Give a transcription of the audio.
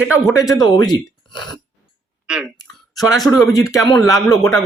সেটাও ঘটেছে তো অভিজিৎ? সরাসরি অভিজিৎ, কেমন লাগলো গোটা?